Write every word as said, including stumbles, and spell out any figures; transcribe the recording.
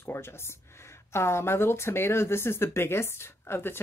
Gorgeous. Uh, my little tomato, this is the biggest of the